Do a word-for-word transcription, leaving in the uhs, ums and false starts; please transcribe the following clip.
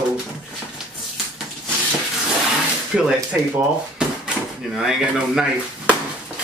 Peel that tape off. You know, I ain't got no knife.